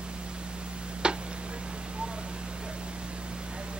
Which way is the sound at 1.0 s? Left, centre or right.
Right.